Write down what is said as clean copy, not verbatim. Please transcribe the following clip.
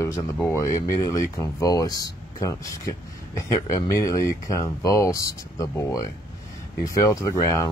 In the boy immediately convulsed the boy. He fell to the ground.